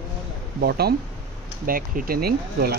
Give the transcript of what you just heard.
Bottom back retaining roller.